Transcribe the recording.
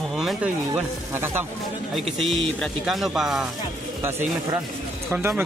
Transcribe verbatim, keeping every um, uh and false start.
Momentos y bueno, acá estamos. Hay que seguir practicando para pa seguir mejorando. Contame.